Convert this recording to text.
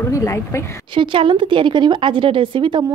Like ପାଇଁ। Show ଚାଲନ୍ତୁ ତିଆରି କରିବା ଆଜିର ରେସିପି। ତ ମୁଁ।